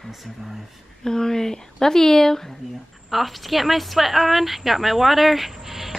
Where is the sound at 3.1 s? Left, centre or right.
Centre.